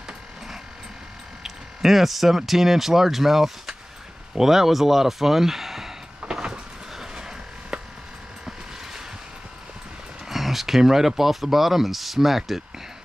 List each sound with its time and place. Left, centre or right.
1.4 s speech: centre
6.3 s a sound: centre
10.2 s speech: centre